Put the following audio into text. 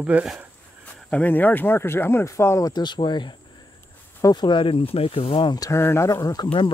Bit. I mean, the orange markers, I'm going to follow it this way. Hopefully I didn't make a wrong turn. I don't remember.